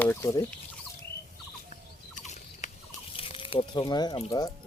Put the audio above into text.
করি। প্রথমে আমরা